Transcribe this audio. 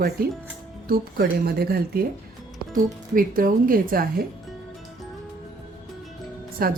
वाटी तूप कडेमध्ये घालतीये. तूप वितळवून घ्यायचं आहे. साजूक.